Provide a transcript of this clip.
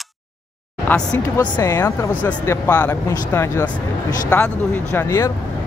Assim que você entra, você se depara com o estande do Estado do Rio de Janeiro.